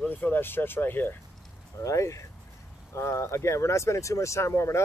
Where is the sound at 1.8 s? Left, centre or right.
Left.